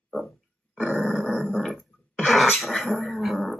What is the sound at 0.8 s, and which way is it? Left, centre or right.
Grunt, centre.